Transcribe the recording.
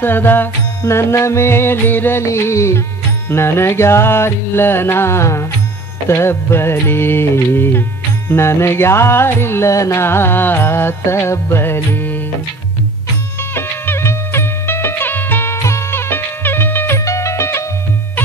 ಸದಾ ನನ್ನ ಮೇಲಿರಲಿ, ನನಗ್ಯಾರಿಲ್ಲ ನಾ ತಬ್ಬಲಿ, ನನಗ್ಯಾರಿಲ್ಲ ನಾ ತಬ್ಬಲಿ.